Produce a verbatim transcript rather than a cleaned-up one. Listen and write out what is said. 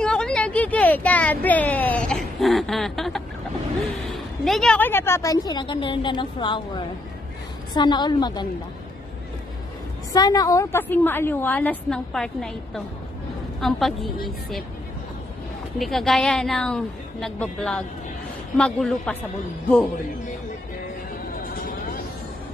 Hindi ako nakikita, bre. Hindi niyo ako napapansin. Ang ganda-ganda ng flower. Sana all maganda. Sana all kasing maaliwalas ng park na ito ang pag-iisip. Hindi kagaya ng nagbablog. Magulo pa sa bulbul.